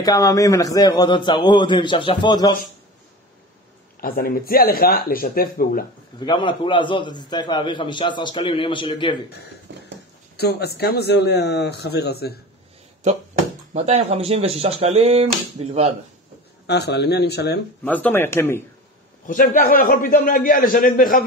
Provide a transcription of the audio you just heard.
כמה ימים ונחזיר עוד צרוד עם שפשפות אז אני מציע לך לשתף פעולה. וגם על הפעולה הזאת אתה תצטרך להעביר 15 שקלים לאמא של יוגבי. טוב, אז כמה זה עולה החבר הזה? טוב, 256 שקלים בלבד. אחלה, למי אני משלם? מה זאת אומרת למי? חושב ככה הוא יכול פתאום להגיע לשלם בחבר.